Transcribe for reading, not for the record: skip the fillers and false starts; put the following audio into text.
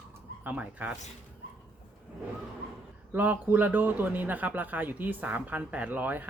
เอาใหม่ครับ รอกคูราโดตัวนี้นะครับ ราคาอยู่ที่ 3,800